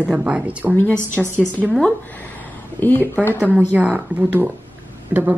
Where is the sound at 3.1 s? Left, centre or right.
Left.